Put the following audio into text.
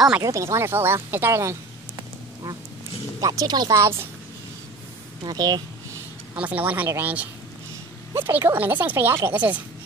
Oh, my grouping is wonderful. Well, it's better than, well, got two 25s up here, almost in the 100 range. That's pretty cool. I mean, this thing's pretty accurate. This is